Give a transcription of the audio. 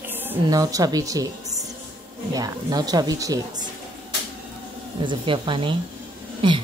No chubby cheeks. Yeah, no chubby cheeks. Does it feel funny?